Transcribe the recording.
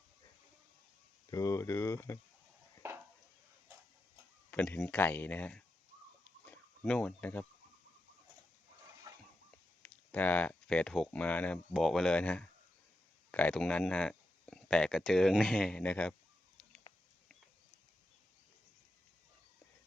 ดูดู เพิ่นเห็นไก่นะฮะ โน่นนะครับ ถ้าเฟส6มานะบอกไว้เลยนะฮะ ไก่ตรงนั้นนะฮะแตกกระเจิงแน่นะครับ